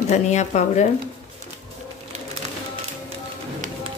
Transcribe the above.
धनिया पाउडर।